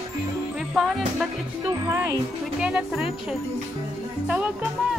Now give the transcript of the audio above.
We found it, but it's too high. We cannot reach it. Tawag ka, ma.